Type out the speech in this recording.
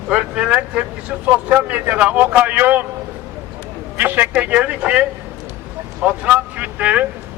Öğretmenlerin tepkisi sosyal medyada o kadar yoğun bir şekilde geldi ki atılan tweetleri.